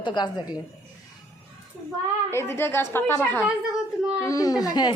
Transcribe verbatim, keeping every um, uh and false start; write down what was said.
তো গাছ দেখলে এই দুইটা গাছ পাতা বাহার। গাছ দেখো তোমার কিনতে লাগে।